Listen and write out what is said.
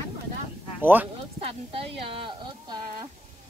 Ủa? Ớt xanh tới ớt.